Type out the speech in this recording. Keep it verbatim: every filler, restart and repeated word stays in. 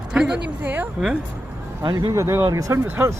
장로님이세요? 예? 아니, 그러니까 내가 이렇게 설명, 사-